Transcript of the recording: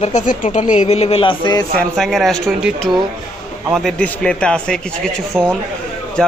আমাদের কাছে totally available আছে স্যামসাংয়ের S22, আমাদের ডিসপ্লেতে আছে কিছু কিছু ফোন। যারা।